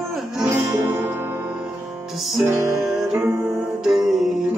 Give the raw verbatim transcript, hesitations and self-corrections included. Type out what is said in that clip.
Happened to Saturday.